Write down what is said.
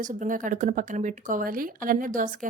శుభ్రంగా కడుక్కుని పక్కన పెట్టుకోవాలి. అలానే దోసకాయ.